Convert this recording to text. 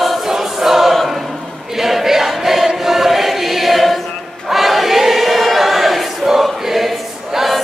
Zu sagen, wir werden nicht nur regiert, a jeder ist doch jetzt.